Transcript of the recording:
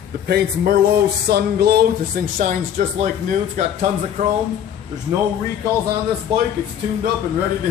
The paint's Merlot Sunglow. This thing shines just like new. It's got tons of chrome. There's no recalls on this bike. It's tuned up and ready to